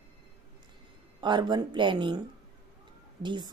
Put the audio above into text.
Urban planning.